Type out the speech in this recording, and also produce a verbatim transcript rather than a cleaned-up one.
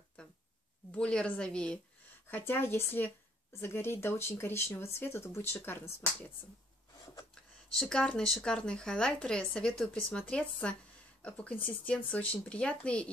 Более розовее. Хотя, если загореть до очень коричневого цвета, то будет шикарно смотреться. Шикарные-шикарные хайлайтеры. Советую присмотреться. По консистенции очень приятные.